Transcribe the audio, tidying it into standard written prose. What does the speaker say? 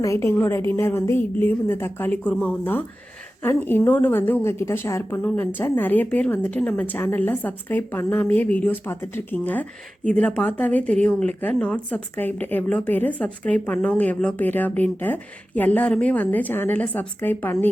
Night எங்களோட dinner வந்து இட்லியும் இந்த தக்காளி குருமாவும் தான். அண்ட் இன்னொன்று வந்து உங்ககிட்ட ஷேர் பண்ணணும்னு நினச்சேன். நிறைய பேர் வந்துட்டு நம்ம சேனலில் சப்ஸ்கிரைப் பண்ணாமையே வீடியோஸ் பார்த்துட்ருக்கீங்க. இதில் பார்த்தாவே தெரியும் உங்களுக்கு not subscribed எவ்வளோ பேர், சப்ஸ்கிரைப் பண்ணவங்க எவ்வளோ பேர் அப்படின்ட்டு. எல்லாருமே வந்து சேனலை சப்ஸ்கிரைப் பண்ணி.